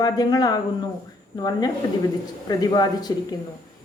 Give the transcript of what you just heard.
പ്രതിപാദ്യങ്ങളാകുന്നു എന്ന് പറഞ്ഞാൽ പ്രതിപാദിച്ചിരിക്കുന്നു.